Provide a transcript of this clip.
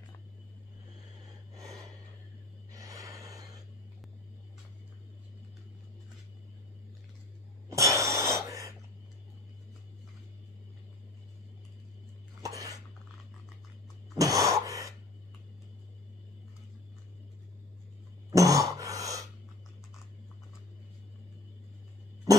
(no speech)